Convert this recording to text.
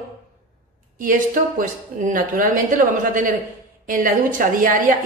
Y esto, pues naturalmente lo vamos a tener en la ducha diaria.